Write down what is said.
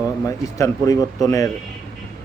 স্থান পরিবর্তনের।